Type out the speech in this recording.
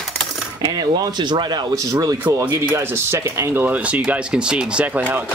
And it launches right out, which is really cool. I'll give you guys a second angle of it so you guys can see exactly how it